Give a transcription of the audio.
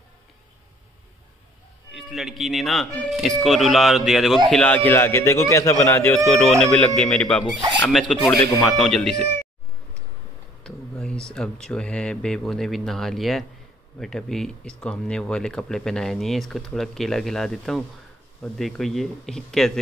इस लड़की ने ना इसको रुला दिया, देखो खिला खिला के, देखो कैसा बना दिया उसको, रोने भी लग गई मेरी बाबू। अब मैं इसको थोड़ी देर घुमाता हूँ जल्दी से। तो गाइस अब जो है बेबो ने भी नहा लिया है, बट अभी इसको हमने वो वाले कपड़े पहनाए नहीं है, इसको थोड़ा केला खिला देता हूँ। और देखो ये कैसे।